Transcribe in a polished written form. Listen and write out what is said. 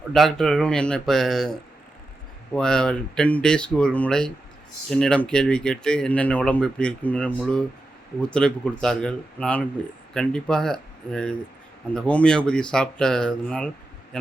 டாக்டர்களும் என்னை இப்போ 10 டேஸ்க்கு ஒரு முறை என்னிடம் கேள்வி கேட்டு என்னென்ன உடம்பு எப்படி இருக்குன்னு முழு ஒத்துழைப்பு கொடுத்தார்கள். நானும் கண்டிப்பாக அந்த ஹோமியோபதி சாப்பிட்டதுனால்.